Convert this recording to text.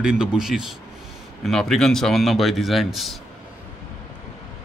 In the bushes in African savanna by these ants.